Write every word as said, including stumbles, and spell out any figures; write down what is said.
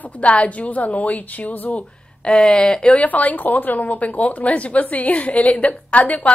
Faculdade, uso à noite, uso... É, eu ia falar encontro, eu não vou pra encontro, mas tipo assim, ele é adequado.